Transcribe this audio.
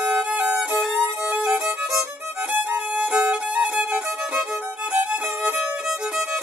(no speech)